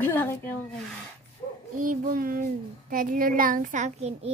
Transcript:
Laki kayo kayo. Ibon, tatlo lang sa akin.